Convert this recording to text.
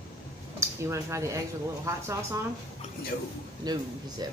You want to try the eggs with a little hot sauce on them? No. No, he said.